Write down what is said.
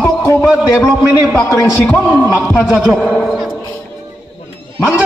Koba development-ni bakrengsikon man·pajajok.